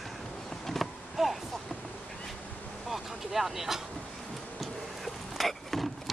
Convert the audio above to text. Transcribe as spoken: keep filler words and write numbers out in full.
Oh, fuck. Oh, I can't get out now.